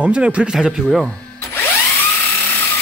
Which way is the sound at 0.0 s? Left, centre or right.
Right.